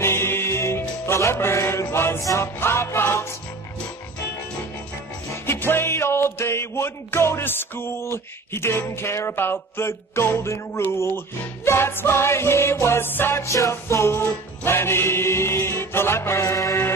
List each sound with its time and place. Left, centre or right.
0.0 s music: left
5.5 s music: left